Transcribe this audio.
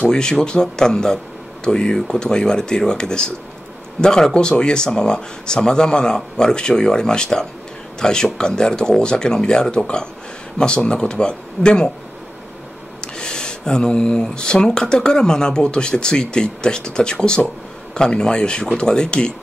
ういう仕事だったんだということが言われているわけです。だからこそイエス様はさまざまな悪口を言われました。大食漢であるとか大酒飲みであるとか、そんな言葉。でもその方から学ぼうとしてついていった人たちこそ神の愛を知ることができ、